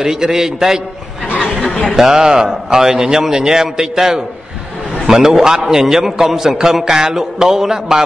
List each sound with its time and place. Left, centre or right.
0.0 s a man's voice: centre
1.7 s a sound: centre
2.0 s a man's voice: centre